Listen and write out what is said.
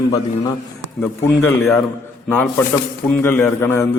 பார்த்தீங்கன்னா இந்த புண்கள் யார் நாள்பட்ட புண்கள் யாருக்கான.